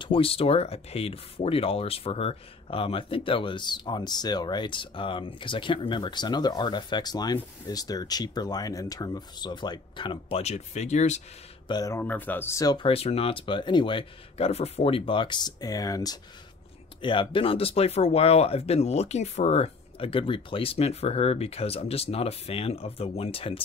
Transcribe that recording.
Toy Store. I paid $40 for her. I think that was on sale, right? Because I can't remember, because I know the ArtFX line is their cheaper line in terms of like kind of budget figures, but I don't remember if that was a sale price or not. But anyway, got it for 40 bucks, and yeah, I've been on display for a while. I've been looking for a good replacement for her because I'm just not a fan of the 1/10